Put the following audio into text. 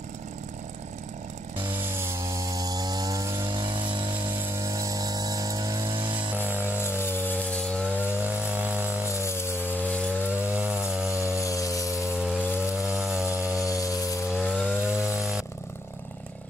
(no speech)